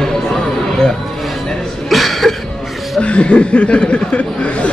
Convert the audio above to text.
Yeah.